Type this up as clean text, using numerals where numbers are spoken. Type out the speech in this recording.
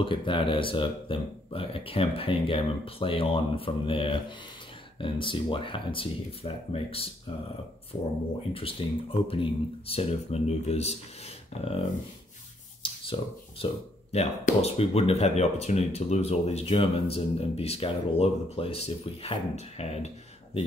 Look at that as a campaign game and play on from there and see what happens, see if that makes for a more interesting opening set of maneuvers. So now, of course, we wouldn't have had the opportunity to lose all these Germans and be scattered all over the place if we hadn't had